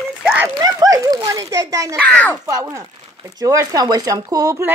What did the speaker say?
I remember you wanted that dinosaur. You fought with him. But yours come with some cool play.